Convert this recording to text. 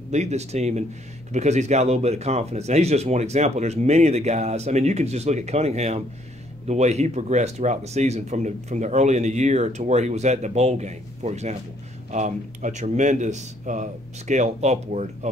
Lead this team, and because he's got a little bit of confidence. And he's just one example. There's many of the guys. I mean, you can just look at Cunningham, the way he progressed throughout the season from the early in the year to where he was at the bowl game, for example. A tremendous scale upward.